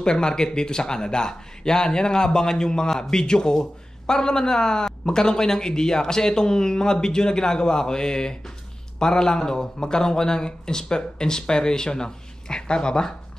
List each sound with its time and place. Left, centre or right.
0.0 s a man's voice: centre